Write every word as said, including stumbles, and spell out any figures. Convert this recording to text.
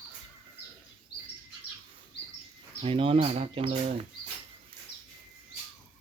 ให้น้องน่ารักจังเลย